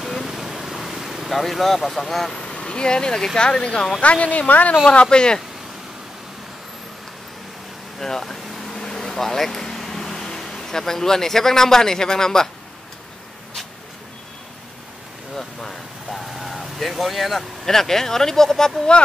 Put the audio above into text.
Carilah pasangan. Iya nih lagi cari nih Kang. Makanya nih mana nomor HP-nya? Ini Ko Alek. Siapa yang duluan nih? Siapa yang nambah nih? Siapa yang nambah? Wah, mantap. Jengkolnya enak. Enak ya? Orang dibawa ke Papua.